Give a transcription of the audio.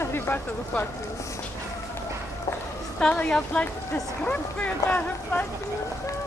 Загрібати лопатою. Стала я плакати скрипкою теж плачу.